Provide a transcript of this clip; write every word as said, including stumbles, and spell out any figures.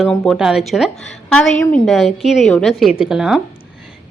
போட்டு அரைச்சதை அதையும் இந்த கீரையோடு சேர்த்துக்கலாம்.